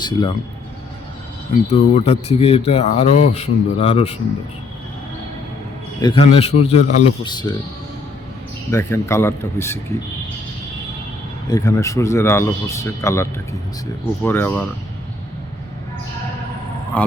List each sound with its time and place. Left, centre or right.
0.0 s speech: centre
1.7 s speech: left
6.0 s a man's voice: centre
8.7 s speech: centre
11.4 s speech: centre
14.3 s speech: centre
16.9 s speech: centre